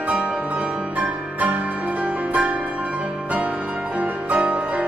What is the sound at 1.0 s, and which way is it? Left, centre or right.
Music, right.